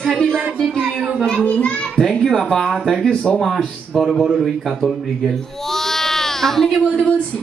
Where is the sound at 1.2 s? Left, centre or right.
Left.